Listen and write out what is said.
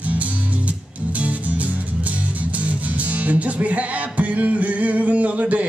And just be happy to live another day.